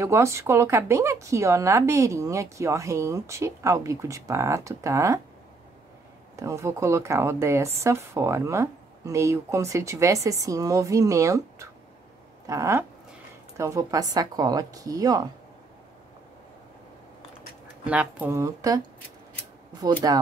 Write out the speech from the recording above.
Eu gosto de colocar bem aqui, ó, na beirinha, aqui, ó, rente ao bico de pato, tá? Então, eu vou colocar, ó, dessa forma, meio como se ele tivesse, assim, em movimento, tá? Então, vou passar cola aqui, ó, na ponta, vou dar